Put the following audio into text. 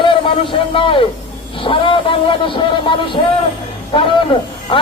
মানুষের নয়, সারা বাংলাদেশের মানুষের। কারণ।